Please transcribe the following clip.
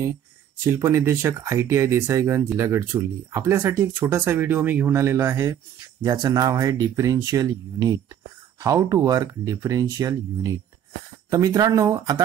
शिल्पनिदेशक ITI Desaiganj, जिल्हा गडचिरोली. आपल्यासाठी एक छोटासा व्हिडिओ मी घेऊन आलेलो आहे, ज्याचं नाव आहे differential unit, how to work differential unit. तर मित्रांनो, आता.